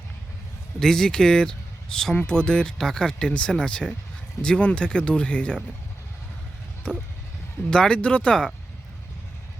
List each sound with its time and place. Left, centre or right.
0.8 s speech: centre
6.8 s speech: centre